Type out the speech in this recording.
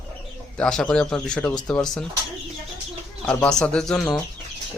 তো আশা করি আপনার বিষয়টা বুঝতে পারছেন। আর বাচ্চাদের জন্য।